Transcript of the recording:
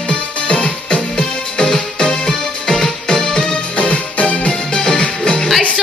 I